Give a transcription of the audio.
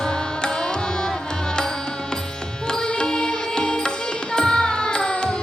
ফুলে।